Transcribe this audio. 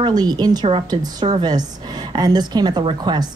Interrupted service, and this came at the request.